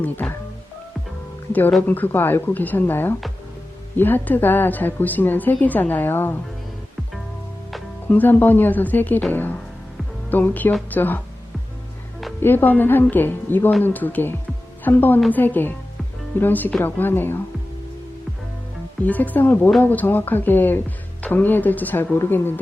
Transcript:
근데 여러분 그거 알고 계셨나요? 이 하트가 잘 보시면 3개잖아요. 03번이어서 3개래요. 너무 귀엽죠? 1번은 1개, 2번은 2개, 3번은 3개 이런 식이라고 하네요. 이 색상을 뭐라고 정확하게 정리해야 될지 잘 모르겠는데.